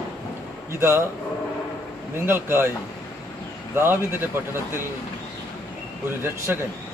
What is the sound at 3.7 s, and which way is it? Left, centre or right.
Speech, right.